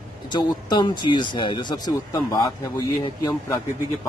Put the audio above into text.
जो उत्तम चीज है, जो सबसे उत्तम बात है, वो ये है कि हम प्रकृति के।